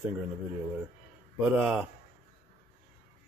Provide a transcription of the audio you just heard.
Finger in the video later. But